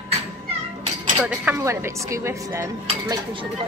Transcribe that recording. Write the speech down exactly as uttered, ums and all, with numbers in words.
But the camera went a bit skew-whiff then, making sure we got